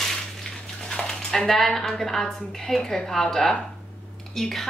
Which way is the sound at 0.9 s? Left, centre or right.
Centre.